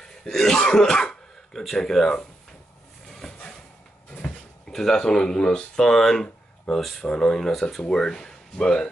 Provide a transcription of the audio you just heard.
Go check it out. Because that's one of the most fun, I don't even know if that's a word, but.